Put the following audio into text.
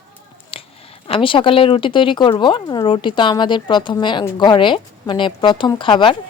আমি সকালে রুটি তৈরি করব। রুটি তো আমাদের প্রথমে ঘরে মানে প্রথম খাবার।